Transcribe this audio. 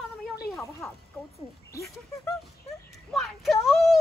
那么用力好不好？勾住！哇，可恶！